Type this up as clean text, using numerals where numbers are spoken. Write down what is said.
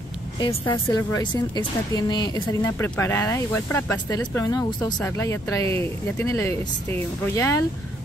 Esta Self Raising, esta tiene, es harina preparada, igual para pasteles, pero a mí no me gusta usarla. Ya tiene royal,